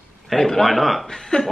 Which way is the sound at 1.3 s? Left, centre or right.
Left.